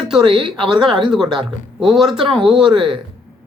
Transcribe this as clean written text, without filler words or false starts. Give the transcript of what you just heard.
துறையை அவர்கள் அறிந்து கொண்டார்கள். ஒவ்வொருத்தரும் ஒவ்வொரு.